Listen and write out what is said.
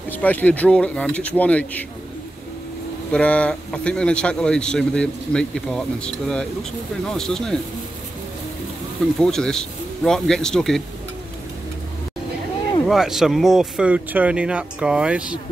It's basically a draw at the moment. It's one each. But I think we're going to take the lead soon with the meat departments. But it looks all very nice, doesn't it? Looking forward to this. Right, I'm getting stuck in. Right, some more food turning up, guys.